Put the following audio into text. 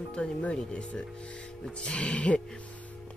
当に無理です。うち。